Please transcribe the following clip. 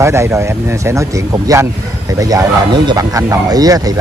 Tới đây rồi em sẽ nói chuyện cùng với anh. Thì bây giờ là nếu như bạn Thanh đồng ý thì.